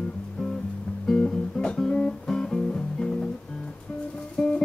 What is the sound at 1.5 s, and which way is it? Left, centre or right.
Music, centre.